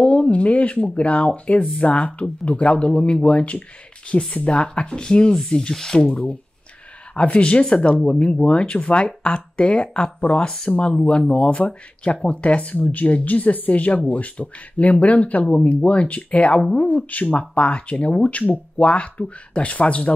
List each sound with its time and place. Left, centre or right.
0.0 s speech: left
6.0 s speech: left
7.6 s speech: centre